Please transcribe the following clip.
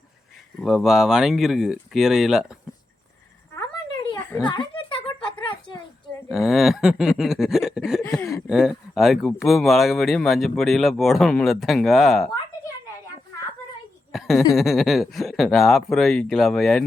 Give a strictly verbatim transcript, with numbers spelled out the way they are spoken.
வ- வ- வணங்கியிருக்கு கீரையெல்லாம். ஆமா டாடி, அப்படி வணக்கி விட்டா கூட பத்து ரூபா வச்சு வைக்கலாம். ஆ. அதுக்கு உப்பு, மிளகு பொடி, மஞ்சள் பொடியெல்லாம் போடணும்ல தங்கம். போட்டுக்கலாம் டாடி, அப்ப நாற்பது ரூபாய்க்கு. நாற்பது ரூபாய்க்கு விற்கலாமா?